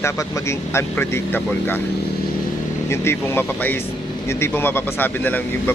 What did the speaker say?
Dapat maging unpredictable ka. Yung tipong mapapasabi na lang yung